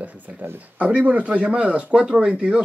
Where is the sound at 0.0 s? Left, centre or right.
Right.